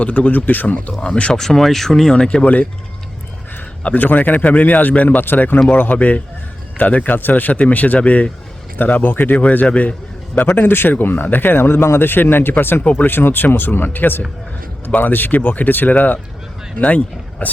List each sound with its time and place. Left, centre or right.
0.0 s speech: left
0.9 s speech: left
1.3 s speech: centre
2.1 s speech: left
2.4 s speech: left
3.9 s speech: left
6.0 s speech: left
8.8 s speech: left
9.3 s speech: left
10.4 s speech: left
17.4 s speech: left